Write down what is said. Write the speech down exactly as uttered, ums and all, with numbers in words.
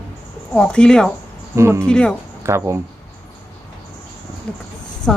ออกที่แล้วงวดที่แล้ว ครับผม ส